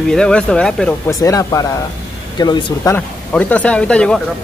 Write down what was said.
Video esto, ¿verdad? Pero pues era para que lo disfrutara. Ahorita, o sea, ahorita llegó.